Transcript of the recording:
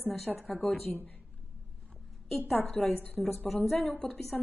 Siatka godzin i ta, która jest w tym rozporządzeniu podpisana.